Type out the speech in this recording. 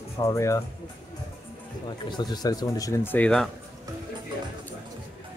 Oreo. Like Crystal just said, it's a wonder she didn't see that.